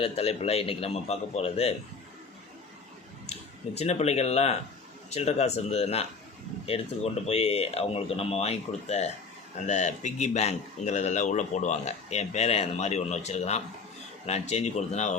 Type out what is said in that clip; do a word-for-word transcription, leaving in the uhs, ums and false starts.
தலைப்பில் இன்றைக்கி நம்ம பார்க்க போகிறது, இந்த சின்ன பிள்ளைகள்லாம் சில்லற காசு இருந்ததுன்னா எடுத்து கொண்டு போய் அவங்களுக்கு நம்ம வாங்கி கொடுத்த அந்த பிக்கி பேங்க்ங்கிறதெல்லாம் உள்ளே போடுவாங்க. என் பேரன் அந்த மாதிரி ஒன்று வச்சுருக்கிறான். நான் செஞ்சு கொடுத்தேன்னா.